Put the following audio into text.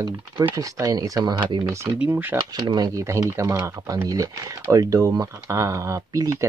Purchase tayo ng isang mga Happy Meals, hindi mo siya actually makikita, hindi ka makakapamili. Although makakapili ka.